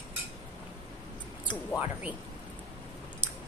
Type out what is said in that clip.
It's watery.